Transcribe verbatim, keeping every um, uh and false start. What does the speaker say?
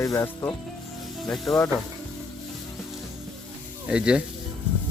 ব্যস্ত, দেখতে পাও তো? এই যে।